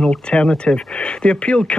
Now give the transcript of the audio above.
Alternative. The appeal.